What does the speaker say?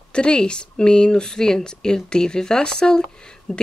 3 mīnus 1 ir 2 veseli,